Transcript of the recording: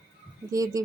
দিয়ে দিব।